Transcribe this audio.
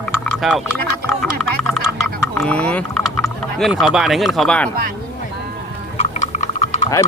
ครับ นี่นะคะจะลงให้ไปกระซันแล้วก็ขอ อืมเงินเข้าบ้านให้เงินเข้าบ้าน บ้าน ขาย